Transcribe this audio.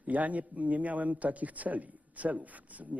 Ja nie miałem takich celów.